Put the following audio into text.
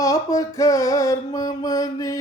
పాపకర్మమని.